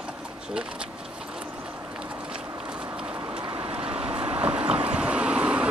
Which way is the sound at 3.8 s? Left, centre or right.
Centre.